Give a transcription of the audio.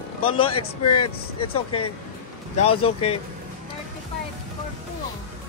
Balut experience, it's okay. That was okay. 35 for 2.